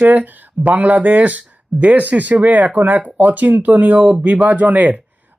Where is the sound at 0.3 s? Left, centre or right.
Right.